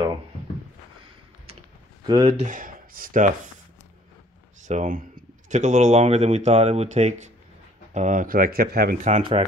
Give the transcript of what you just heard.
So good stuff. So took a little longer than we thought it would take because I kept having